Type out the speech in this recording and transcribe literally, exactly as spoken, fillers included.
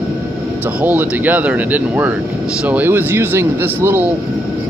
to hold it together, and it didn't work. So it was using this little